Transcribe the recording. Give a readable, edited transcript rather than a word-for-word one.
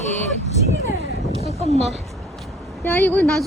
잠깐만. 야, 이거 나중에.